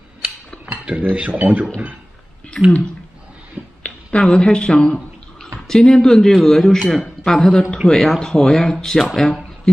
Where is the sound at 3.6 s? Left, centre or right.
Right.